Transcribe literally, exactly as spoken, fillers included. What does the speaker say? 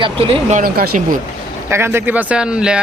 গাবতলী, নয় নং কাশিমপুর। এখানে দেখতে পাচ্ছেন।